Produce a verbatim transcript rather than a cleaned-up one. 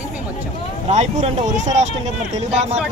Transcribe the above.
మేము వచ్చాం. రాయ్పూర్ అంటే ఒరిస్సా రాష్ట్రం కదా, మరి తెలుగు బాగా.